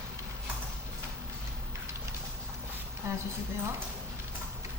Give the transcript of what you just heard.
달아주시고요.